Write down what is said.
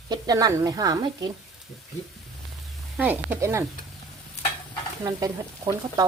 เห็ดอันนั่นไม่หาไม่กิน เห็ดพิษ ให้เห็ดไอ้นั่น มันเป็นคนเขาต